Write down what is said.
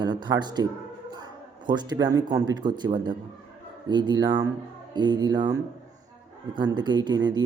Third step, fourth স্টেপে আমি complete করছি। এবার দেখো, এই দিলাম, এই দিলাম, এখান থেকে এই টেনে দিয়ে।